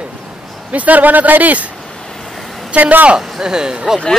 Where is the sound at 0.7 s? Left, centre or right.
Right.